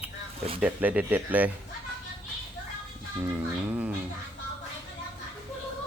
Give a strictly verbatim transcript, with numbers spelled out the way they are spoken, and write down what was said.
เด็ดๆเลยเด็ดๆเลย อืม